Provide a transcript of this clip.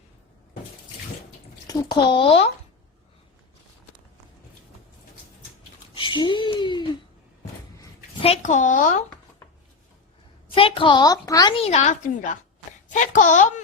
두 컵, 세 컵, 세 컵 반이 나왔습니다. 세 컵.